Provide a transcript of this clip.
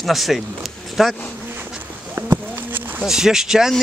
Насильно. Так? Священник.